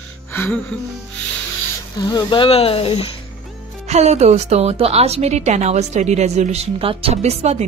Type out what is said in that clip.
Bye bye. Hello दोस्तों, तो आज मेरे 10 our study resolution का 26वां दिन।